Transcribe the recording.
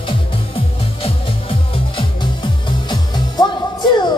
One, two.